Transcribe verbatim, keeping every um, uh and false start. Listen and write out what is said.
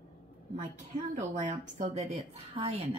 my candle lamp so that it's high enough.